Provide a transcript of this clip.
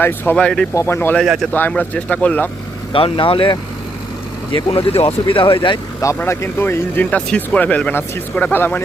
তাই সবাই এটাই প্রপার নলেজ আছে, তো আমরা চেষ্টা করলাম, কারণ নাহলে যে কোনো যদি অসুবিধা হয়ে যায় তো আপনারা কিন্তু ইঞ্জিনটা সিজ করে ফেলবেন, আর সিজ করে ফেলা মানে।